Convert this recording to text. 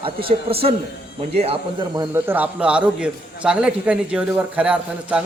अतिशय प्रसन्न, म्हणजे आपण जर म्हणलं तर आपलं आरोग्य चांगल्या ठिकाणी जेवल्यावर खऱ्या अर्थानं चांगलं.